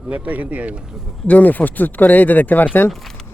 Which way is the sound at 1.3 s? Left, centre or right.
Left.